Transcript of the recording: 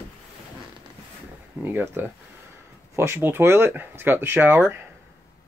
And you got the flushable toilet. It's got the shower.